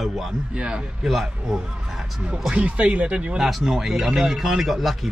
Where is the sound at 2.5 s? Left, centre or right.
Right.